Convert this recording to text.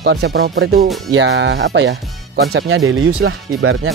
Konsep Rover itu ya apa ya, konsepnya daily use lah ibaratnya.